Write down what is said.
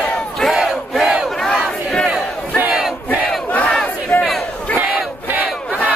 Kill, kill the housing bill! Kill, kill the housing bill! Kill, kill the